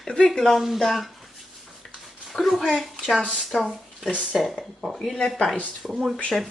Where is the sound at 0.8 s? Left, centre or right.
Centre.